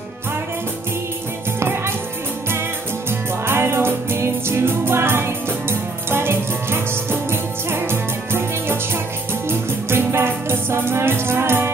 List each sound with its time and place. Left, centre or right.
3.1 s music: right